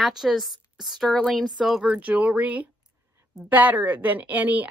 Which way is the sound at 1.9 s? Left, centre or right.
Right.